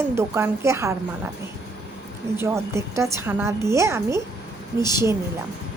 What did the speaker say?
দোকানকে হার মানাবে। এই যে অর্ধেকটা ছানা দিয়ে আমি মিশিয়ে নিলাম।